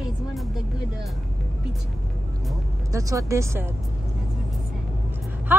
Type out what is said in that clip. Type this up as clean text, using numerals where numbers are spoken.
It's one of the good pizza. That's what they said. That's what they said.